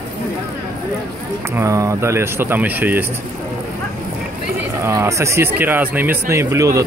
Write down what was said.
Далее, что там еще есть? Сосиски разные, мясные блюда.